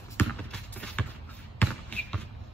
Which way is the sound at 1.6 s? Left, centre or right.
Centre.